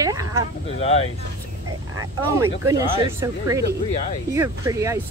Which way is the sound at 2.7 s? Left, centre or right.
Centre.